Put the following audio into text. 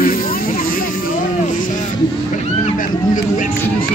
Olha como ele mergulha no S no.